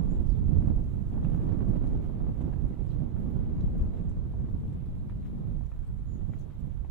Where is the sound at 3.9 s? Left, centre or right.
Right.